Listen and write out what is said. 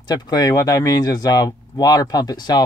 Typically what that means is the water pump itself.